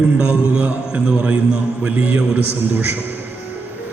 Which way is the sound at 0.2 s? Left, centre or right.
Right.